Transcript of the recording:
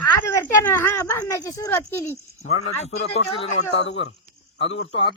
अगोदर त्यानं हा भांडणाची सुरुवात केली. भांडणाची सुरुवात तो केली ना वाटतं अगोदर. अगोदर तो हात.